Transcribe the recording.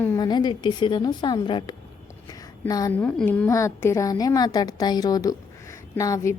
ಸುಮ್ಮನೆ ದಿಟ್ಟಿಸಿದನು ಸಾಮ್ರಾಟ್. ನಾನು ನಿಮ್ಮ ಹತ್ತಿರಾನೇ ಮಾತಾಡ್ತಾ ಇರೋದು. ನಾವಿಬ್ಬರೂ.